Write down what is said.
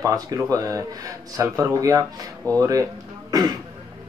5 kilo sulphur हो गया और।